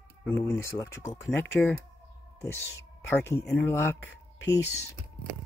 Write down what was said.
Removing this electrical connector, this parking interlock piece.